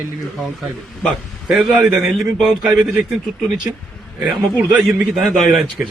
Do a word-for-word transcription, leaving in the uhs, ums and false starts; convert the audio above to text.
elli bin pound kaybettim. Bak, Ferrari'den elli bin pound kaybedecektin tuttuğun için. E, ama burada yirmi iki tane dairen çıkacak.